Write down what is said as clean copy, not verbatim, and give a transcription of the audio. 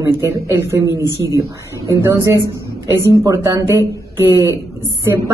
Cometer el feminicidio. Entonces, es importante que sepamos.